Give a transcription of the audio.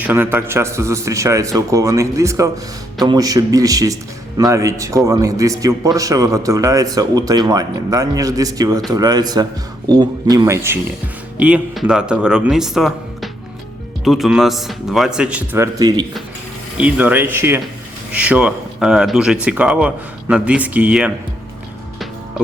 Що не так часто зустрічається у кованих дисках, тому що більшість навіть кованих дисків Porsche виготовляється у Тайвані. Дані ж диски виготовляються у Німеччині. І дата виробництва тут у нас 24 рік. І, до речі, що дуже цікаво, на дискі є.